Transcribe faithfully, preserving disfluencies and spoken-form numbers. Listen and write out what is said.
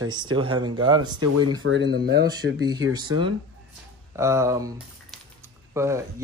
I still haven't got. I'm still waiting for it in the mail. Should be here soon. Um, but